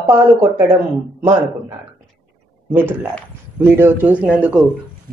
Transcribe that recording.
టపాలు కొట్టడం మానుకున్నాడు. మిత్రులారా, వీడియో చూసినందుకు.